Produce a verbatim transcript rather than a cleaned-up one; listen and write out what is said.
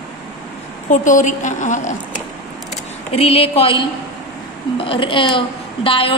Photo relay coil, diode.